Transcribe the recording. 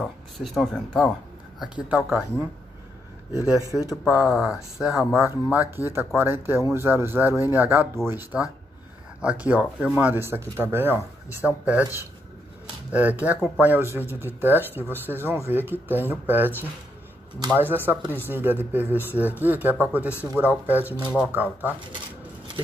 Ó, vocês estão vendo, tá? Ó, aqui tá o carrinho. Ele é feito para Serramar Makita 4100NH2, tá? Aqui, ó, eu mando isso aqui também, ó. Isso é um patch. Quem acompanha os vídeos de teste, vocês vão ver que tem o patch. Mais essa presilha de PVC aqui, que é para poder segurar o patch no local, tá?